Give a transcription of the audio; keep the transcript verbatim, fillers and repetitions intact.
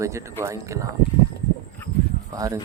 பட்ஜெட்டுக்கு வாங்கிக்கலாம். பாருங்கள்.